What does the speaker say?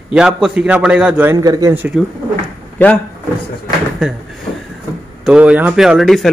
ये आपको सीखना पड़ेगा ज्वाइन करके इंस्टीट्यूट। क्या? तो यहाँ पे ऑलरेडी।